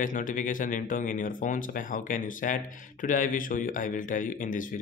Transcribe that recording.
Notification ringtone in your phone. So how can you set? Today I will show you, I will tell you in this video.